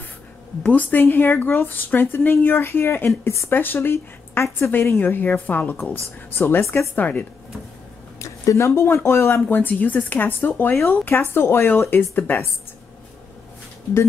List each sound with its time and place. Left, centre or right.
0.7 s a woman's voice: left
8.2 s speech: left
9.6 s a woman's voice: left